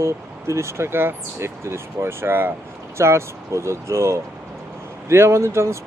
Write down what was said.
30 টাকা 31 পয়সা, চার্জ প্রযোজ্য। Riya money transfer.